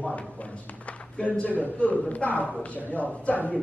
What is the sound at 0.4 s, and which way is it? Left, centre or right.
A man's voice, left.